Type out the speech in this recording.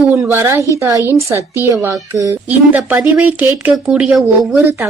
உன் வராகி தாயின் சத்திய வாக்கு. இந்த பதிவை கேட்கக்கூடிய ஒவ்வொரு